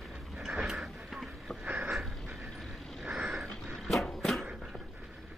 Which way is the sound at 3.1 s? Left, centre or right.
Centre.